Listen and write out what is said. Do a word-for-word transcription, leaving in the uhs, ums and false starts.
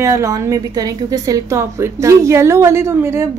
या लॉन में भी करें, क्योंकि सिल्क तो आप इतना ये येलो वाली तो मेरे।